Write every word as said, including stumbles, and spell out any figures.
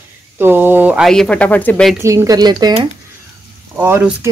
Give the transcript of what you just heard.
तो आइए फटाफट से बेड क्लीन कर लेते हैं और उसके।